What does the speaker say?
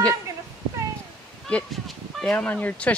Get down on your tush.